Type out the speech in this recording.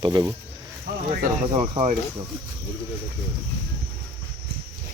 তবে। স্যার, খাওয়া গেছে।